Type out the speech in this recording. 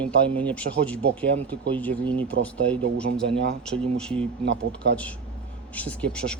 Pamiętajmy, nie przechodzi bokiem, tylko idzie w linii prostej do urządzenia, czyli musi napotkać wszystkie przeszkody.